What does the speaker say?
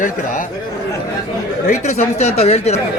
ಹೇಳ್ತೀರಾ? ರೈತರ ಸಂಸ್ಥೆ ಅಂತ ಹೇಳ್ತೀರಾ?